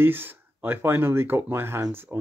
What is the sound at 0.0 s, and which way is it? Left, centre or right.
Speech, right.